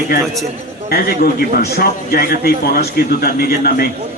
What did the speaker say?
As a goalkeeper সব জায়গাতেই পলাশ কিন্তু তার নিজের নামে।